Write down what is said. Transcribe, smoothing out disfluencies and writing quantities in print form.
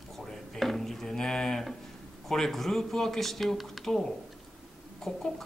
これ便利でね、これグループ分けしておくと、ここか。